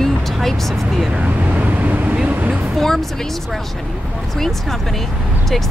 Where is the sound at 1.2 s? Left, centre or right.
Right.